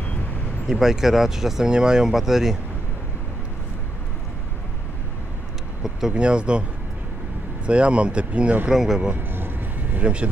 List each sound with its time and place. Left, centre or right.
0.7 s speech: centre
6.1 s speech: right
7.6 s speech: right
8.6 s speech: centre
9.1 s vehicle: right
9.9 s speech: right